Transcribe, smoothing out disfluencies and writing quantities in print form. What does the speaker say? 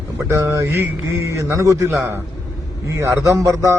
But ಈಗ ನನಗೆ ಗೊತ್ತಿಲ್ಲ, ಈ ಅರ್ಧಂಬರ್ಧ.